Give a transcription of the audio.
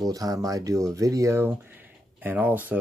Time I do a video, and also